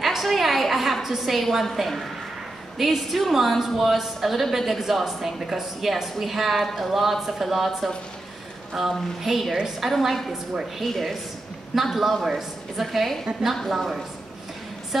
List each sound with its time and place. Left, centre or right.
0.0 s a sound: centre
1.0 s a woman's voice: centre
10.3 s a woman's voice: centre
10.8 s a woman's voice: centre